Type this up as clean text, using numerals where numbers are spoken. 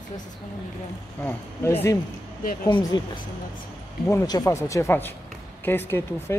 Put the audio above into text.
Vreau să spun emigrant. Ah, zi cum zic. Bună, ce faci sau ce faci? Qu'est-ce que tu fais?